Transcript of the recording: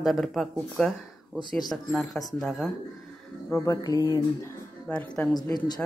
Да бір покупка осы Ерсактың арқасындағы Робоклин, барлықтарыңыз білетін шығар.